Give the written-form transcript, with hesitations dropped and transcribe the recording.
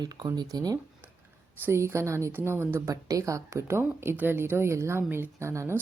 ಇಟ್ಕೊಂಡಿದ್ದೀನಿ. ಸೊ ಈಗ ನಾನು ಇದನ್ನು ಒಂದು ಬಟ್ಟೆಗೆ ಹಾಕ್ಬಿಟ್ಟು ಇದರಲ್ಲಿರೋ ಎಲ್ಲ ಮಿಲ್ಕ್ನ ನಾನು